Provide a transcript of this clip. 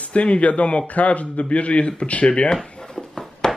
Z tymi wiadomo, każdy dobierze je pod siebie.